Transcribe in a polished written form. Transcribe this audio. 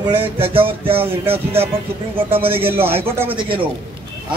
त्याच्यावर त्या निर्णयासुद्धा आपण सुप्रीम कोर्टामध्ये गेलो, हायकोर्टामध्ये गेलो.